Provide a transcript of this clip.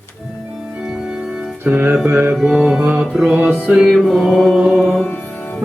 Тебе, Бога, просимо.